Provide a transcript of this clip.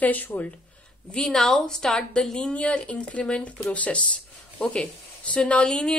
Threshold. We now start the linear increment process. Okay, so now linear